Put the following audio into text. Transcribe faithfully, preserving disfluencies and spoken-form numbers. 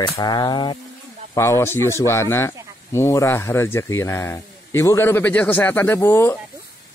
Sehat, paos yuswana, murah rezekina. Ibu gaduh B P J S Kesehatan teh, Bu?